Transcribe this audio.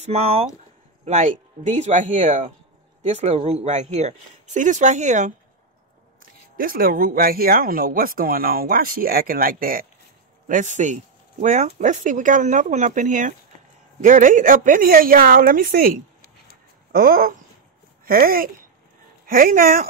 Small, like these right here. This little root right here. See this right here? This little root right here. I don't know what's going on. Why she acting like that? Let's see. Well, let's see. We got another one up in here. Girl, they up in here, y'all. Let me see. Oh, hey. Hey now.